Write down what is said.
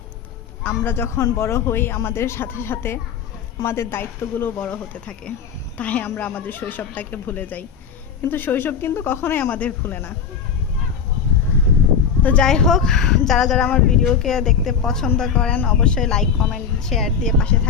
আমরা যখন বড় হই, আমাদের সাথে সাথে আমাদের দায়িত্বগুলো বড় হতে থাকে, তাই আমরা আমাদের শৈশবটাকে ভুলে যাই, কিন্তু শৈশব কিন্তু কখনোই আমাদের ভুলে না। তো যাই হোক, যারা যারা আমার ভিডিওকে দেখতে পছন্দ করেন অবশ্যই like, comment, share দিয়ে পাশে।